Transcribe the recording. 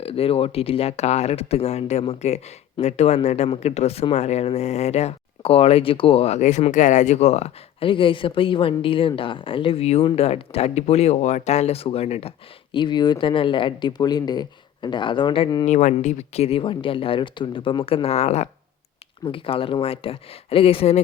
ഇതൊരു ഓട്ടിയിട്ടില്ല. കാർ എടുത്തുങ്ങാണ്ട് നമുക്ക് ഇങ്ങോട്ട് വന്നിട്ട് നമുക്ക് ഡ്രസ്സ് മാറിയാണ് നേരെ കോളേജിലേക്ക് പോവാം ഗൈസ്. നമുക്ക് ഗരാജിക്ക് പോവാം. അല്ല ഗൈസ്, അപ്പോൾ ഈ വണ്ടിയിലുണ്ടാ നല്ല വ്യൂ ഉണ്ട്, അടിപൊളി ഓട്ടാൻ നല്ല സുഖമാണ് കേട്ടോ. ഈ വ്യൂ തന്നെ നല്ല അടിപൊളി ഉണ്ട്. അതുകൊണ്ട് തന്നെ ഈ വണ്ടി പിക്ക് ചെയ്ത് ഈ വണ്ടി എല്ലാവരും എടുത്തുണ്ട്. അപ്പോൾ നമുക്ക് നാളെ നമുക്ക് കളറ് മാറ്റാം. അല്ല ഗൈസ്, അങ്ങനെ.